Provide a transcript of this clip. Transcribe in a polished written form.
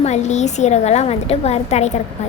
மல்லி சீரகம்லாம் வந்துட்டு வறுத்து அரைக்கிறதுக்கு.